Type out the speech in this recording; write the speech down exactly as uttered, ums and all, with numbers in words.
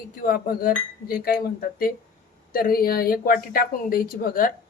किंवा भगर जे काही म्हणतात ते, तर एक वाटी टाकून द्यायची भगर.